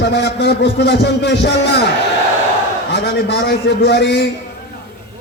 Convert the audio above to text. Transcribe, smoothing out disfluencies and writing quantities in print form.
সবাই আপনারা প্রস্তুত আছেন তো ইনশাআল্লাহ? আগামী 12 ফেব্রুয়ারি।